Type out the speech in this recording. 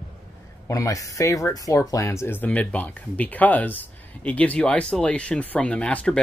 One of my favorite floor plans is the Midbunk because it gives you isolation from the master